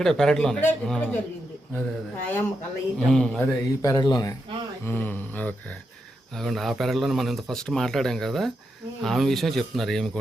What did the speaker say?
ఇక్కడే పెరట్లోనే. ఇక్కడే జరిగింది. అదే అదే. ఆయమ్మ కల్లా ఈ అదే ఈ పెరట్లోనే. ఓకే, అదిగోండి ఆ పెరట్లోనే మనం ఇంత ఫస్ట్ మాట్లాడాం కదా, ఆమె విషయం చెప్తున్నారు ఏమి.